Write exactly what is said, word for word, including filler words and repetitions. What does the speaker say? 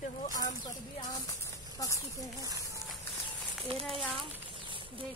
हो आम पर भी आम पक चुके हैं। ये रहे आम, देख।